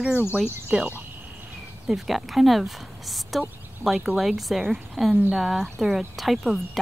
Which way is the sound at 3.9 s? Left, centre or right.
Centre.